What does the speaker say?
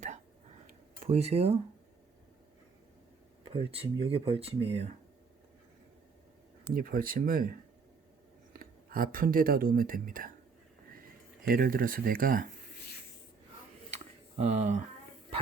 보이세요? 벌침, 여기 벌침이에요. 이 벌침을 아픈 데다 놓으면 됩니다. 예를 들어서 내가